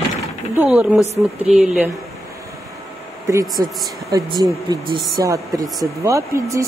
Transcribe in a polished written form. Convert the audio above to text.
Доллар мы смотрели 31,50, 32,50.